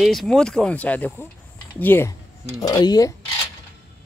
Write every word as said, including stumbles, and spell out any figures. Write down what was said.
ये स्मूथ कौन सा है देखो, ये और ये।